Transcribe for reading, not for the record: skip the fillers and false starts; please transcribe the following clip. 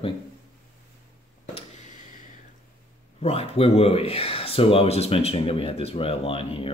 Right, where were we? So I was just mentioning that we had this rail line here.